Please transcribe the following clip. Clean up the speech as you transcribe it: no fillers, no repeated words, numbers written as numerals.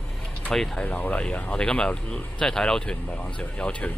可以睇樓啦！而家我哋今日真係睇樓團，唔係講笑，有團。